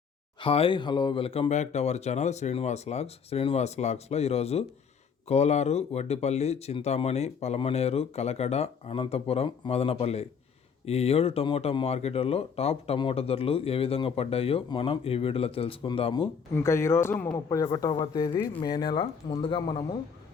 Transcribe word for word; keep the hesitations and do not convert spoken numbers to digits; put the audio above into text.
Hi, hello, welcome back to our channel Srinivas vlogs. Srinivas లాగ్స్లో ఈరోజు కోలారు, వడ్డిపల్లి, చింతామణి, పలమనేరు, కలకడ, అనంతపురం, మదనపల్లి ఈ ఏడు tomato మార్కెట్లలో టాప్ టమోటా ధరలు ఏ విధంగా పడ్డాయో మనం ఈ వీడియోలో తెలుసుకుందాము. ఇంకా ఈరోజు ముప్పై ఒకటవ తేదీ మే నెల. ముందుగా మనము.